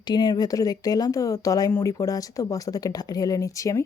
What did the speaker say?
টিনের ভেতরে দেখতে এলাম তো তলায় মুড়ি পড়া আছে, তো বস্তা থেকে ঢেলে নিচ্ছি আমি।